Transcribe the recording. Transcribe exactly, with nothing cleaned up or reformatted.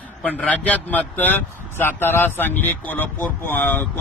पण राज्यात मात्र सातारा, सांगली, कोल्हापूर.